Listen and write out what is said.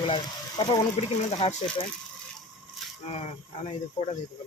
பாப்பா, உனக்கு பிடிக்கும்ல இந்த ஹார்ட் ஷேப்பு? ஆனால் இது போடாது, இது.